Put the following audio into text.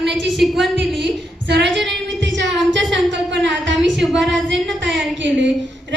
शिकवण दिली. स्वराज्य निर्मितीच्या आमच्या संकल्पनात आम्ही शिवबाराजेंना तयार केले.